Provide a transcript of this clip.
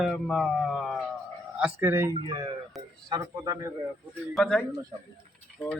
আজকের এই স্মারক প্রদানের প্রতি যায়। তো।